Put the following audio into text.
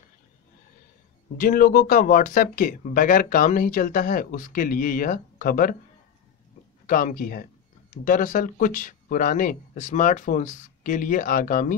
जिन लोगों का व्हाट्सएप के बगैर काम नहीं चलता है उसके लिए यह खबर काम की है। दरअसल कुछ पुराने स्मार्टफोन्स के लिए आगामी।